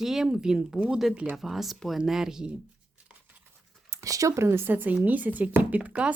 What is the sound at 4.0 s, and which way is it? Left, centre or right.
Speech, right.